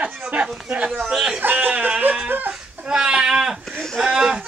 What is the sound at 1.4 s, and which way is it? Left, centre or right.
Music, right.